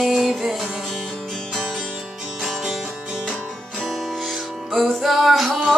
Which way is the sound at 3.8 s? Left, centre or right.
Centre.